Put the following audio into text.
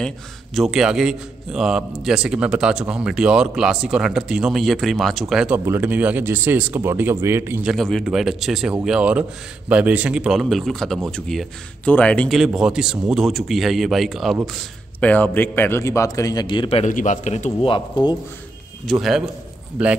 जो कि आगे जैसे कि मैं बता चुका हूँ मीटियोर, क्लासिक और हंटर तीनों में ये फ्रेम आ चुका है, तो अब बुलेट में भी आ गया, जिससे इसका बॉडी का वेट, इंजन का वेट डिवाइड अच्छे से हो गया और वाइब्रेशन की प्रॉब्लम बिल्कुल ख़त्म हो चुकी है। तो राइडिंग के लिए बहुत ही स्मूथ हो चुकी है ये बाइक। अब ब्रेक पैडल की बात करें या गियर पैडल की बात करें तो वो आपको जो है ब्लैक।